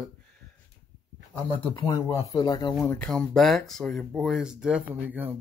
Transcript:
I'm at the point where I feel like I want to come back, so your boy is definitely going to